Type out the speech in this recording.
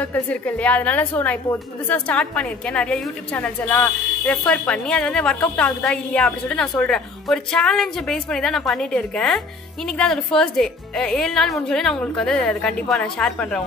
Circles இருக்கு இல்லையா, அதனால ஸோ நான் இப்போ புதுசாக ஸ்டார்ட் பண்ணியிருக்கேன். நிறைய யூடியூப் சேனல்ஸ் எல்லாம் ரெஃபர் பண்ணி அது வந்து ஒர்க் அவுட் ஆகுதா இல்லையா அப்படின்னு சொல்லிட்டு நான் சொல்கிறேன். ஒரு சேலஞ்சை பேஸ் பண்ணி தான் நான் பண்ணிட்டு இருக்கேன். இன்றைக்கி தான் அதோட ஃபர்ஸ்ட் டே. 7 நாள் முடிஞ்சோடனே நான் உங்களுக்கு வந்து அது கண்டிப்பாக நான் ஷேர் பண்ணுறேன்.